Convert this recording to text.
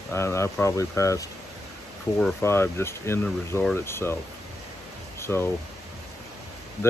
I probably passed 4 or 5 just in the resort itself. So.